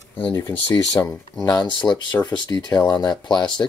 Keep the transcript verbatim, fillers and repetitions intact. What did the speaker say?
And then you can see some non-slip surface detail on that plastic.